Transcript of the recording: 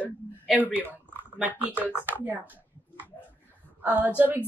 Everyone, my teachers. Yeah. जब।